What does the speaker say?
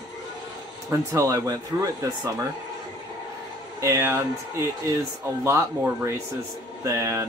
Until I went through it this summer, and it is a lot more racist than